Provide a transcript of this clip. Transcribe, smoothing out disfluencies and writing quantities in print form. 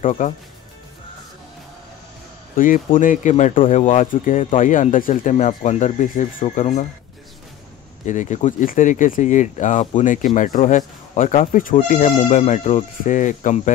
का। तो ये पुणे के मेट्रो है वो आ चुके हैं। तो आइए अंदर चलते हैं, मैं आपको अंदर भी सिर्फ शो करूँगा। ये देखिए कुछ इस तरीके से ये पुणे की मेट्रो है और काफ़ी छोटी है मुंबई मेट्रो से कंपेयर।